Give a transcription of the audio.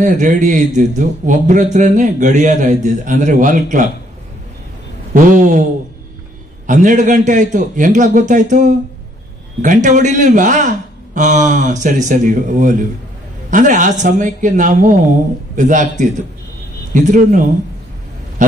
Radio ಇದ್ದಿದ್ದು, ಒಬ್ಬರ ಹತ್ರನೇ ಗಡಿಯಾರ ಇದ್ದಿದ್ದು, ಅಂದರೆ ವಾಲ್ ಕ್ಲಾಕ್. ಓ 12 ಗಂಟೆ ಆಯಿತು, ಹೆಂಗ್ಲಾಗ ಗೊತ್ತಾಯ್ತು? ಗಂಟೆ ಹೊಡಿಲಿಲ್ವಾ? ಹಾಂ ಸರಿ ಸರಿ ಹೋಲಿ. ಅಂದರೆ ಆ ಸಮಯಕ್ಕೆ ನಾವು ಇದಾಗ್ತಿದ್ದು. ಇದ್ರೂ.